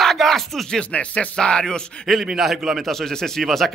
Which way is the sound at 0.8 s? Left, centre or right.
Left.